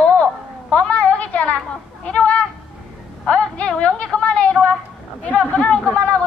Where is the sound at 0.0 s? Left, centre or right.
Left.